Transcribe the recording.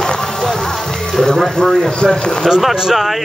But the referee assessed that As much as I